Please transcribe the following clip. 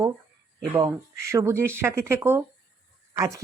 এবং সবুজের সাথে থেকো। আজকে।